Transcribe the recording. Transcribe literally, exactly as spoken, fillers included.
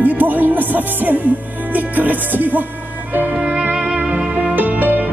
Не больно совсем и красиво.